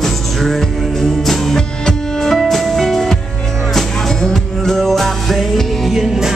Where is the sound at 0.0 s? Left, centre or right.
Centre.